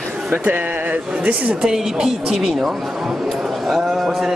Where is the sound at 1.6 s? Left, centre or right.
Centre.